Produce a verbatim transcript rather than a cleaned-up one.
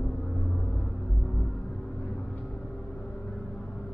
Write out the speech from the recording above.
(no speech)